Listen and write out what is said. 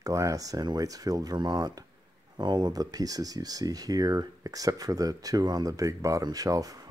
Glass in Waitsfield, Vermont. All of the pieces you see here, except for the two on the big bottom shelf,